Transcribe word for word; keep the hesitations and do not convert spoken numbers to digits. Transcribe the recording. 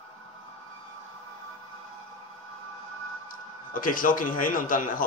Okay, ich logge ihn hier hin und dann